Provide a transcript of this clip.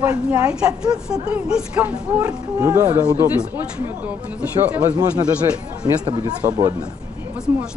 Поднять, а тут, смотри, весь комфорт. Ну да, удобно. Здесь очень удобно. Еще, возможно, даже место будет свободно. Возможно.